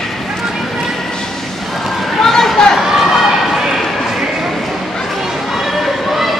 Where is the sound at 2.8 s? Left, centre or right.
Centre.